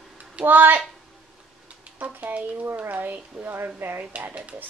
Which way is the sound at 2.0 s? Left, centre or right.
Right.